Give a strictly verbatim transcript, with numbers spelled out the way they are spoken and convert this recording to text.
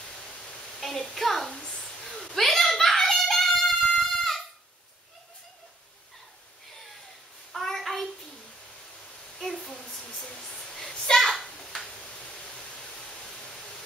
And it comes with a body bag! R I P Earphones users. So,